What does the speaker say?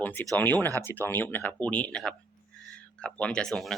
ผม12 นิ้วนะครับ12 นิ้วนะครับคู่นี้นะครับ ครับพร้อมจะส่งนะ